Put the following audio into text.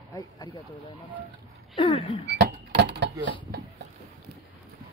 はい、ありがとうございます。